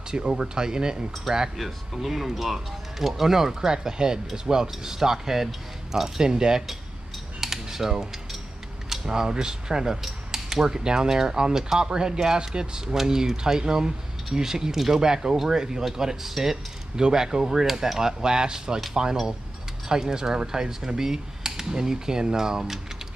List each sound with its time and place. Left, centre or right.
0.1 s speech: centre
1.3 s speech: centre
7.3 s typing: centre
8.8 s speech: centre